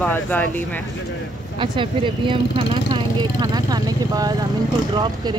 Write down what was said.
Valley में। अच्छा, फिर अभी हम खाना खाएंगे। खाना खाने के बाद हम इनको ड्रॉप करेंगे।